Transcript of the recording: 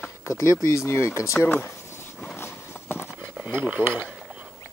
Котлеты из нее и консервы буду тоже.